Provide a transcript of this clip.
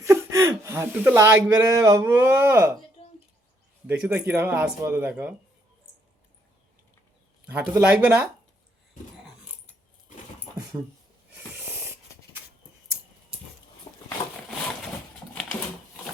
হাঁটু তো লাগবে রে বাবু। দেখছি তো কিরকম আসবাদ, দেখো হাঁটু তো লাগবে না।